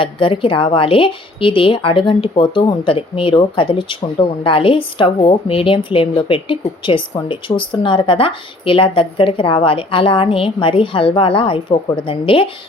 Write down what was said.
దగ్గరికి రావాలి. ఇది అడుగంటిపోతూ ఉంటుంది, మీరు కదిలించుకుంటూ ఉండాలి. స్టవ్ మీడియం ఫ్లేమ్లో పెట్టి కుక్ చేసుకోండి. చూస్తున్నారు కదా, ఇలా దగ్గరికి రావాలి. అలా అని మరీ హల్వాలా అయిపోకూడదండి.